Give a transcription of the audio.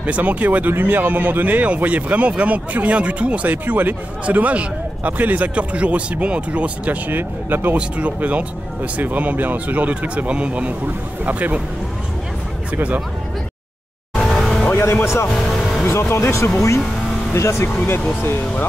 Mais ça manquait, ouais, de lumière à un moment donné, on voyait vraiment vraiment plus rien du tout, on savait plus où aller. C'est dommage. Après, les acteurs toujours aussi bons, hein, toujours aussi cachés, la peur aussi toujours présente. C'est vraiment bien, ce genre de truc c'est vraiment vraiment cool. Après bon, c'est quoi ça? Regardez-moi ça, vous entendez ce bruit? Déjà c'est Clownette, bon c'est voilà.